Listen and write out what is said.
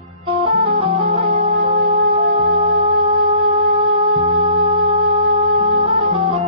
(no speech)